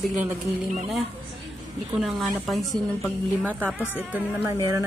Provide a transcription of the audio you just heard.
Biglang naging lima na. Hindi ko na nga napansin yung paglima. Tapos ito na naman, meron.